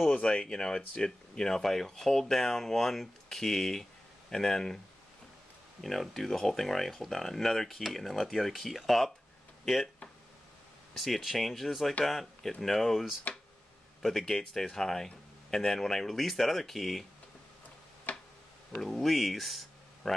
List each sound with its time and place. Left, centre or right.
0.2 s speech: left
5.8 s speech: centre
11.3 s speech: centre
18.1 s tick-tock: left
18.8 s speech: centre
20.1 s a man's voice: centre